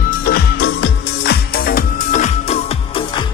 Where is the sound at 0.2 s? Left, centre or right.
Left.